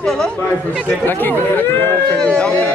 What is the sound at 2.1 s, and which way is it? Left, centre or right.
Speech, left.